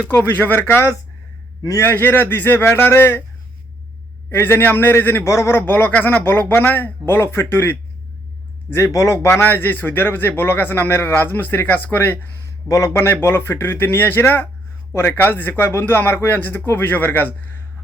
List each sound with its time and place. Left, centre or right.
0.1 s a man's voice: left
4.3 s a man's voice: left
5.2 s a man's voice: left
8.7 s speech: left
9.4 s a man's voice: left
12.6 s speech: left
12.9 s a man's voice: left
13.6 s a man's voice: left